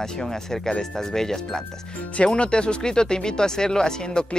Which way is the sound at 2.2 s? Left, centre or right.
Left.